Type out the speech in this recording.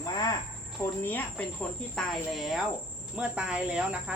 ว่าคนเนี้ยเป็นคนที่ตายแล้ว เมื่อตายแล้วนะคะ